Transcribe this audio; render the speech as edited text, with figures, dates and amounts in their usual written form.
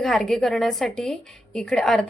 घारगे करण्यासाठी इकडे अर्धा